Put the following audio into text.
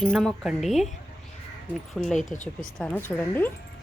చిన్న మొక్క అండి, మీకు ఫుల్ అయితే చూపిస్తాను చూడండి.